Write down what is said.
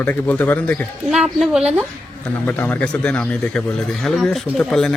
ওটা কি বলতে পারেন দেখে? না, আপনি বলে দেন। তার নাম্বারটা আমার কাছে দেন, আমি দেখে বলে দিই। হ্যালো ভিউয়ার্স, শুনতে পারলেন।